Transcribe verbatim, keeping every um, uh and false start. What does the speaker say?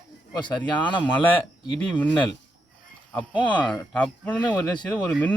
இப்போ சரியான மழை, இடி மின்னல். அப்போ டப்புன்னு ஒரு என்ன செய்யுது, ஒரு மின்.